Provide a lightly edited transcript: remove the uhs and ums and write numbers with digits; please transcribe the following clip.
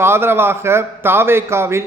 ஆதரவாக தவெகவின்.